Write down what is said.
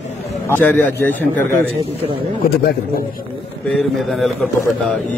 ఆచార్య జయశంకర్ గారి పేరు మీద నెలకొల్పబడ్డ ఈ